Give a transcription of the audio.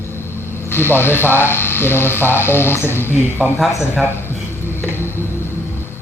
คีย์บอร์ดไฟฟ้าเปียโนไฟฟ้าโปรวงศิลป์พีคอมครับสวัสดีครับ